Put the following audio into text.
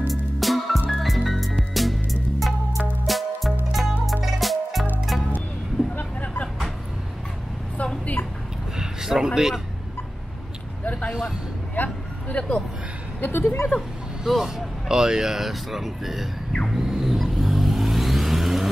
Strong tea. Strong tea. Dari Taiwan, ya. Tuh dia tuh. Ya tuh dia tuh. Tuh. Oh iya, strong tea.